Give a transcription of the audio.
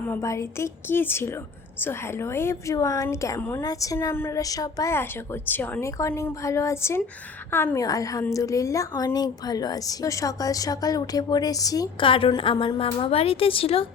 আমার বাড়িতে কী ছিল। So hello everyone, কেমন আছেন আপনারা সবাই? আশা করছি অনেক অনেক ভালো আছেন। আমিও আলহামদুলিল্লাহ অনেক ভালো আছি। তো সকাল সকাল উঠে পড়েছি, কারণ আমার মামা বাড়িতে ছিল।